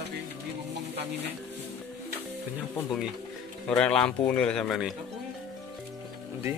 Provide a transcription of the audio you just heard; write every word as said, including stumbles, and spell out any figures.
Tapi bengi ngomong tangine. Kenapa bengi? Ora lampune lho sampean iki. Endi?